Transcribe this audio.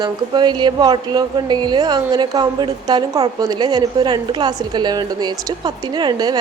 നമുക്കിപ്പോൾ വലിയ ബോട്ടിലൊക്കെ ഉണ്ടെങ്കിൽ അങ്ങനെയൊക്കെ ആകുമ്പോൾ എടുത്താലും കുഴപ്പമൊന്നുമില്ല. ഞാനിപ്പോൾ 2 ഗ്ലാസ്സിലേക്കല്ലേ വേണ്ടതെന്ന് വിചാരിച്ചിട്ട് 10-ന് 2.